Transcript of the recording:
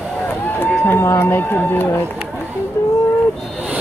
Come on, they can do it. They can do it.